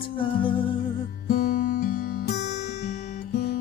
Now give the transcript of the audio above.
เธอ